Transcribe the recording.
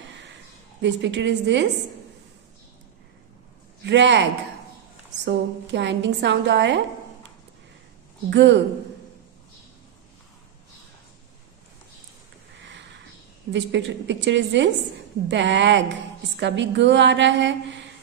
Which picture is this? Rag. So क्या ending sound आ रहा है? G. Which picture is this? Bag. इसका भी ग आ रहा है।